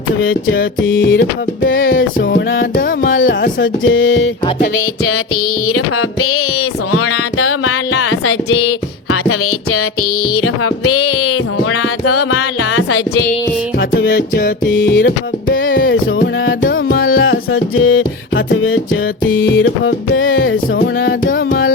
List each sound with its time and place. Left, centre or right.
0.2 s music: left
0.8 s music: left
5.6 s music: left
9.7 s music: left
13.9 s music: left
17.0 s music: left